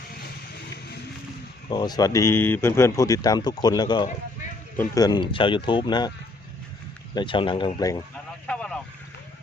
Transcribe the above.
ก็สวัสดีเพื่อนๆผู้ติดตามทุกคนแล้วก็ เพื่อนๆชาว YouTube นะ และชาวหนังกลางแปลง